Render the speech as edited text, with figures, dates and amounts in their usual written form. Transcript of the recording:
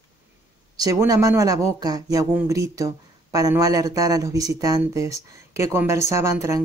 Llevó una mano a la boca y ahogó un grito para no alertar a los visitantes que conversaban.